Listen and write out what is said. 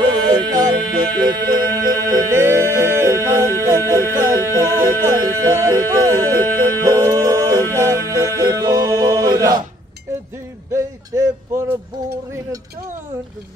E dy bejte për burrin tënd.